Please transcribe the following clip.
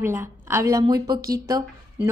Habla muy poquito, no.